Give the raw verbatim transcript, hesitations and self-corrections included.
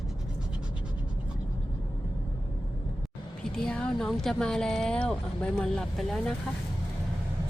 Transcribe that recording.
พี่เดียวน้องจะมาแล้วอ่ะใบหมอนหลับไปแล้วนะคะ